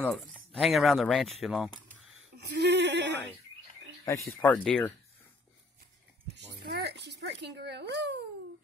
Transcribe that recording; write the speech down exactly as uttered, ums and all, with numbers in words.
Hanging around the ranch too long. Why? I think she's part deer. She's part, she's part kangaroo. Woo!